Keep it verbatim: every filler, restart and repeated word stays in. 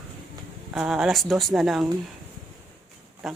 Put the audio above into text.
Ah, alas dos na ng.